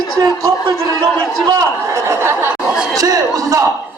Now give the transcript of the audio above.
제 커플들을 이러고 있지만 최우수상.